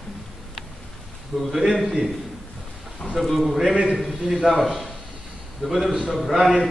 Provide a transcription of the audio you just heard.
Благодарим Ти за благовремието, което Ти ни даваш, да бъдем събрани.